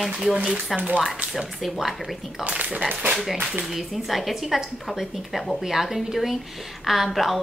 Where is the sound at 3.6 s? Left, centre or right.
Centre.